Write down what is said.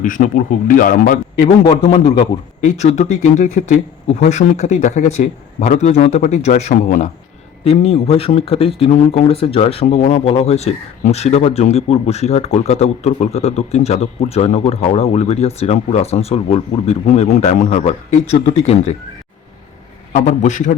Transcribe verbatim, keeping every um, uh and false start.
বিষ্ণুপুর, হুগলি, আরামবাগ এবং বর্ধমান, দুর্গাপুর। এই চোদ্দটি কেন্দ্রের ক্ষেত্রে উভয় সমীক্ষাতেই দেখা গেছে ভারতীয় জনতা পার্টির জয়ের সম্ভাবনা। তেমনি উভয় সমীক্ষাতেই তৃণমূল কংগ্রেসের জয়ের সম্ভাবনা বলা হয়েছে মুর্শিদাবাদ, জঙ্গিপুর, বসিরহাট, কলকাতা উত্তর, কলকাতা দক্ষিণ, যাদবপুর, জয়নগর, হাওড়া, উলুবেড়িয়া, শ্রীরামপুর, আসানসোল, বোলপুর, বীরভূম এবং ডায়মন্ড হারবার, এই চোদ্দটি কেন্দ্রে। আবার বসিরহাট।